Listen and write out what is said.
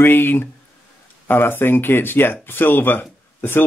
Green, and I think it's, yeah, silver. The silver.